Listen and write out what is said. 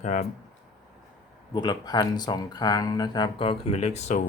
ครับ บวกหลักพัน2ครั้งนะครับ ก็คือเลข